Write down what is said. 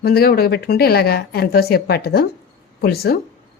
ముందుగా ఉడకబెట్టుకుంటే ఇలాగా ఎంతోసేపు పట్టదు పులుసు.